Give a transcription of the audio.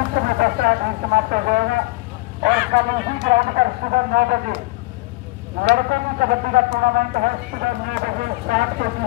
समय बस्ता भी समाप्त हो जाएगा। और कल इसी ग्राउंड पर सुबह 9 बजे लड़कों की कबड्डी का टूर्नामेंट है। सुबह 9 बजे 60 kg।